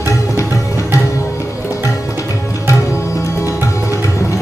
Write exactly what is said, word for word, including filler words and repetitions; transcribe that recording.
(no speech)